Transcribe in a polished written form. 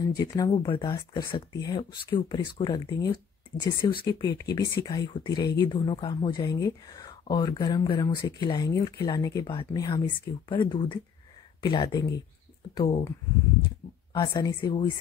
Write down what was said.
जितना वो बर्दाश्त कर सकती है उसके ऊपर इसको रख देंगे, जिससे उसके पेट की भी सिकाई होती रहेगी, दोनों काम हो जाएंगे। और गरम गरम उसे खिलाएंगे और खिलाने के बाद में हम इसके ऊपर दूध पिला देंगे, तो आसानी से वो इस।